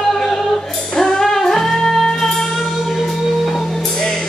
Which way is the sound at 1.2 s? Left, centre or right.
Centre.